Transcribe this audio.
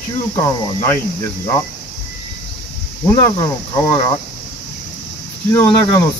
臭感はないんですが、もなかの皮が口の中の。